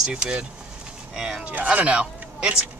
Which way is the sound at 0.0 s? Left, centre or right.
Centre.